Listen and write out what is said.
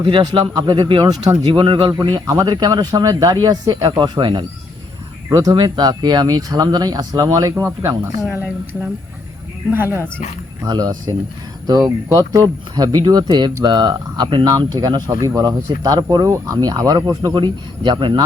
ফিরে আসলাম আপনাদের প্রিয় অনুষ্ঠান জীবনের গল্প নিয়ে। আমাদের ক্যামেরার সামনে দাঁড়িয়ে আছে এক অসহায় নারী। প্রথমে তাকে আমি সালাম জানাই। আসসালামু আলাইকুম, আপনি কেমন আছেন? ওয়ালাইকুম সালাম, ভালো আছি। ভালো আছেন। তো গত ভিডিওতে আপনার নাম ঠিকানা সবই বলা হয়েছে, তারপরেও আমি আবারও প্রশ্ন করি যে আপনার নাম।